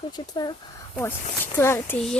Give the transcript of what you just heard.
Четвер. Ось, четвертий є.